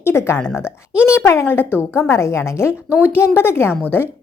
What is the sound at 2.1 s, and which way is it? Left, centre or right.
Speech, left.